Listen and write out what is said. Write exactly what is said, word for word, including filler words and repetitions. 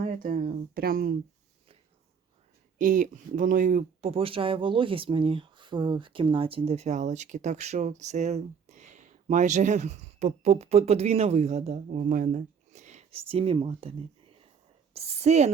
Знаєте, прям і воно і повишає вологість мені в, в кімнаті, де фіалочки. Так що це майже подвійна вигода в мене з цими матами. Все.